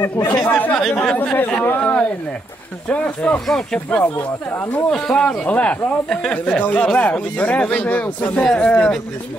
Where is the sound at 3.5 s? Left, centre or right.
Centre.